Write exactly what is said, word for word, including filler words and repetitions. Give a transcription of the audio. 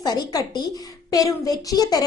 சரி கட்டி பெரும் வெற்றியை தர.